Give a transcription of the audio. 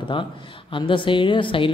தான். அந்த சைடில்.